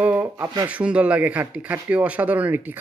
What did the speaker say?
আপনার সুন্দর লাগে খাটটি। খাটটি অসাধারণ একটি।